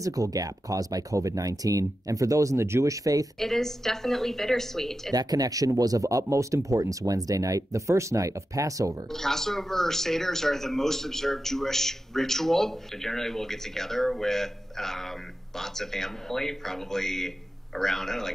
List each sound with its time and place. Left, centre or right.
0.0 s speech: right
3.3 s speech: centre
5.1 s speech: right
9.1 s speech: centre